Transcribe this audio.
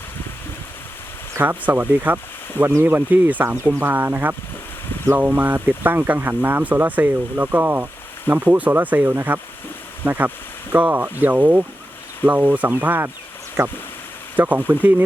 ครับ สวัสดีครับ วันนี้วันที่ 3 กุมภานะครับ เรามาติดตั้งกังหันน้ำโซลาร์เซลล์แล้วก็น้ำพุโซลาร์เซลล์นะครับ ก็เดี๋ยว เราสัมภาษณ์กับ เจ้าของพื้นที่นิด